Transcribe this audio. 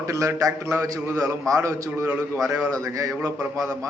டிராக்டர்லாம் வச்சு உழுதாலும் மாடை வச்சு உழுதுற அளவுக்கு வரவே வராதுங்க. எவ்வளோ பிரமாதமாக.